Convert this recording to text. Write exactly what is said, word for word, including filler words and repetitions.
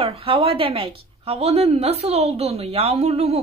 Hava demek. Havanın nasıl olduğunu, yağmurlu mu,